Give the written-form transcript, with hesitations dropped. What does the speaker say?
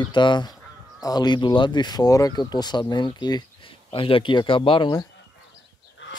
Tá ali do lado de fora, que eu tô sabendo que as daqui acabaram, né?